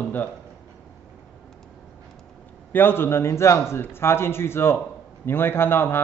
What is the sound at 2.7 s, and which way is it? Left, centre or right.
A man's voice, left.